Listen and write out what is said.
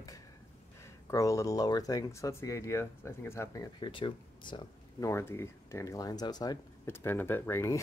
Grow a little lower thing. So that's the idea. I think it's happening up here too. So ignore the dandelions outside. It's been a bit rainy.